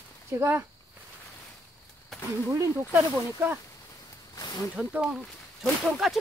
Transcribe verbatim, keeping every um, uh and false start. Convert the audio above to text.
제가 물린 독사를 보니까 전통, 전통 까치.